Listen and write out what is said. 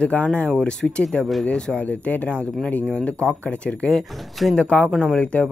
அதுக்கான ஒரு சுவிட்சு தேவைப்படுது. ஸோ அதை தேடுறேன். அதுக்கு முன்னாடி இங்கே வந்து காக் கிடச்சிருக்கு. ஸோ இந்த காக்கும் நம்மளுக்கு தேவை.